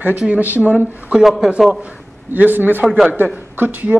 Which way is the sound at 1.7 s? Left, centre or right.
Right.